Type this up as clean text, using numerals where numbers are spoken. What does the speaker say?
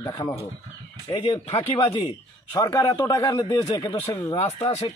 দেখানো হোক। এই যে ফাঁকিবাজি, সরকার এত টাকা দিয়েছে কিন্তু সে রাস্তা সে।